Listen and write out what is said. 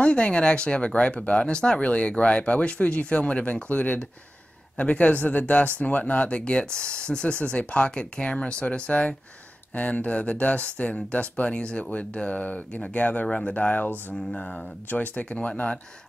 Only thing I'd actually have a gripe about, and it's not really a gripe, I wish Fujifilm would have included, because of the dust and whatnot that gets, since this is a pocket camera, so to say, and the dust and dust bunnies that would gather around the dials and joystick and whatnot.